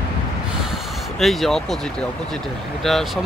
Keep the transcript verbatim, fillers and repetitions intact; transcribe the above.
এই যে অপোজিটে অপোজিটে এটা।